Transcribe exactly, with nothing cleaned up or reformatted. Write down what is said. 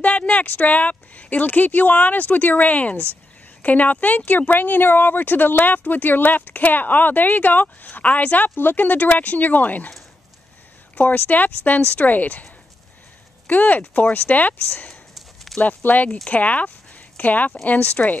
That neck strap. It'll keep you honest with your reins. Okay, now think you're bringing her over to the left with your left calf. Oh, there you go. Eyes up, look in the direction you're going. Four steps, then straight. Good. Four steps. Left leg, calf, calf, and straight.